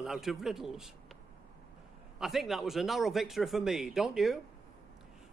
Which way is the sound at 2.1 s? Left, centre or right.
Centre.